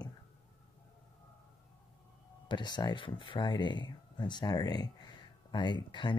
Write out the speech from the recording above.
But aside from Friday and Saturday, I kind